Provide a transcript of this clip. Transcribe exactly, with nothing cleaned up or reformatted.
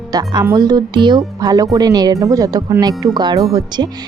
তা আমুল দুধ দিয়েও ভালো করে নেড়ে নেবো যতক্ষণ না একটু গাঢ় হচ্ছে।